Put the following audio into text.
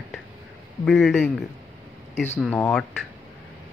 Building is not.